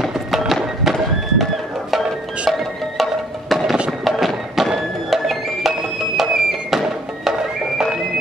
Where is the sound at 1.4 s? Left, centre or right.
Centre.